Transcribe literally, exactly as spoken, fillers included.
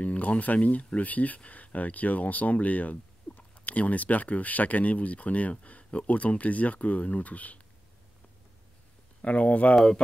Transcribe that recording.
Une grande famille, le F I F, euh, qui œuvre ensemble et, euh, et on espère que chaque année vous y prenez euh, autant de plaisir que nous tous. Alors on va